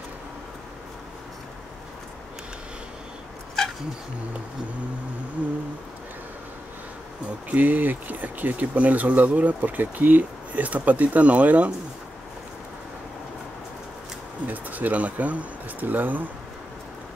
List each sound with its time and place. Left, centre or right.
7.4 s speech: right
14.5 s speech: right